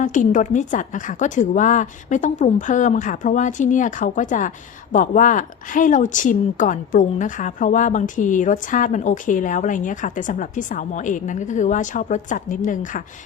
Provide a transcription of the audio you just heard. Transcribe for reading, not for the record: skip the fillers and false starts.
กินรสไม่จัดนะคะ ก็ถือว่าไม่ต้องปรุงเพิ่มค่ะ เพราะว่าที่เนี่ยเขาก็จะบอกว่าให้เราชิมก่อนปรุงนะคะ เพราะว่าบางทีรสชาติมันโอเคแล้วอะไรเงี้ยค่ะ แต่สำหรับพี่สาวหมอเอกนั้นก็คือว่าชอบรสจัดนิดนึงค่ะ